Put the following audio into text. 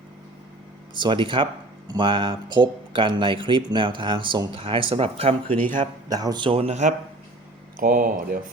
สวัสดีครับ มาพบกันในคลิปแนวทางส่งท้ายสำหรับค่ำคืนนี้ครับ ดาวโจนส์นะครับ ก็เดี๋ยว